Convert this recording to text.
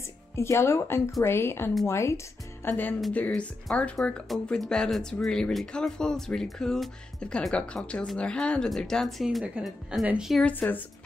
Yellow and grey and white, and then there's artwork over the bed. It's really, really colorful. It's really cool. They've kind of got cocktails in their hand and they're dancing. They're kind of, and then here it says